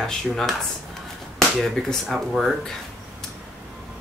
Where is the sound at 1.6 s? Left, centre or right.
Centre.